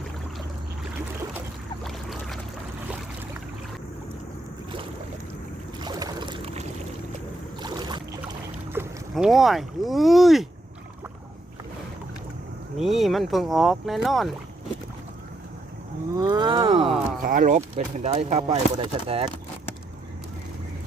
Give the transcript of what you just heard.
โอ้ย อุ้ย นี่มันเพิ่งออกแน่นอน ขาหลบเป็นจั่งใด ขาไปบ่ได้สแต็ก